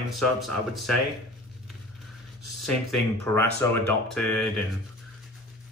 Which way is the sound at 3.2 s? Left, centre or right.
Centre.